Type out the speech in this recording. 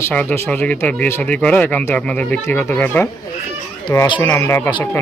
সাহায্য সহযোগিতা, বিয়ে শাদী করা একান্ত আপনাদের ব্যক্তিগত ব্যাপার। তো আসুন আমরা পাঁচ ওয়াক্ত।